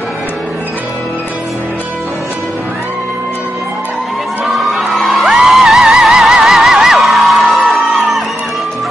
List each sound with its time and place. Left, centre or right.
4.5 s music: centre